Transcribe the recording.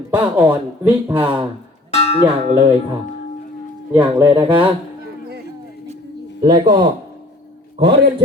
ป้าอ่อนวิภา อย่างเลยค่ะ อย่างเลยนะคะ และก็ ขอเรียนเชิญ